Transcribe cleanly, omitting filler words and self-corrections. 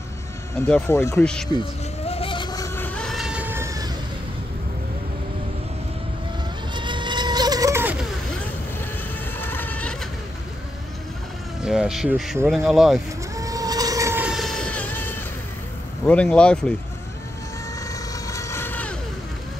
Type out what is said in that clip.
And therefore increase the speed. Yeah, she is running alive. Running lively.